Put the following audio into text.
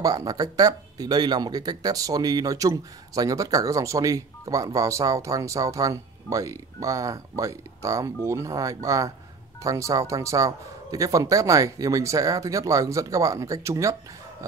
Bạn là cách test thì đây là một cái cách test Sony nói chung dành cho tất cả các dòng Sony. Các bạn vào sao thăng sao thăng 7378423 thăng sao thăng sao. Thì cái phần test này thì mình sẽ thứ nhất là hướng dẫn các bạn một cách chung nhất.